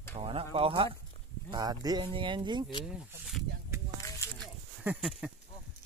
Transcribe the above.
Kemana Pak Oha? Tadi anjing-anjing.